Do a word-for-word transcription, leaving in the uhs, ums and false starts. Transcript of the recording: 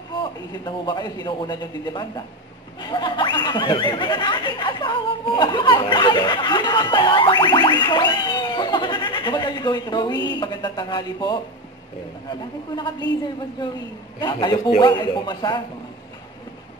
Po. Isip na ho ba kayo sino una niyong didemanda? Aking asawa po. Demanda daw. Yun naman pala motivation. So what are you going to Joey? Magandang tanghali po. Ayan. Bakit po naka-blazer, Boss Joey? Ah, kayo po ba ay pumasa?